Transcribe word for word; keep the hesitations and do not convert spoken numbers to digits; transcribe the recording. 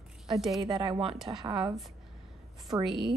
A day that I want to have free.